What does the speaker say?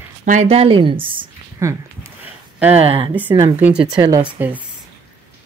My darlings, this thing I'm going to tell us is.